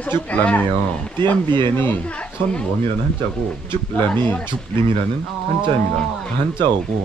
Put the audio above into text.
쭉람이에요. 띠엔비엔이 선원이라는 한자고 쭉람이 죽림이라는 한자입니다. 다 한자어고.